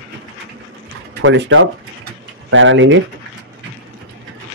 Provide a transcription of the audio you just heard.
Full stop, para लेंगे।